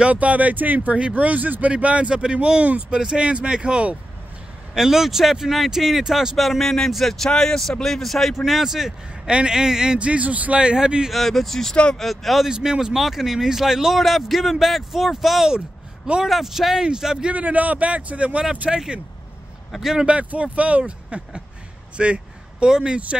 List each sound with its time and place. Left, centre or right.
0.0 s speech: right
4.7 s speech: centre
9.9 s speech: right
10.6 s speech: centre
11.1 s speech: centre
11.7 s speech: left
12.0 s speech: centre
12.4 s speech: centre
17.3 s speech: right
19.8 s speech: centre
20.1 s speech: right
21.9 s a sound: right
22.7 s speech: centre